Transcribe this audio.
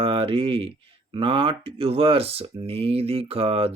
Not yours, నీది కాదు.